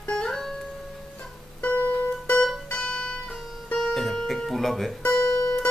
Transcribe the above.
एक pull up है।